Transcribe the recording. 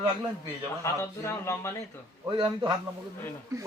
রাখলে আমি পেয়ে যাবো। হাত অত দূর আমার লম্বা নেই তো। ওই আমি তো হাত লম্বা করে দিই।